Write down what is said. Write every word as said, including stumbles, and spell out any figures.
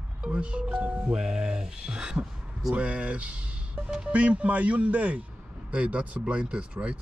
Wesh. Wesh. Wesh. Pimp my Hyundai. Hey, that's a blind test, right?